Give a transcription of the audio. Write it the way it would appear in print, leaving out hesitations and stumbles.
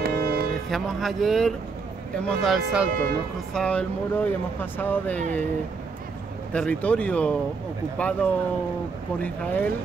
Decíamos ayer, hemos dado el salto, hemos cruzado el muro y hemos pasado de territorio ocupado por Israel.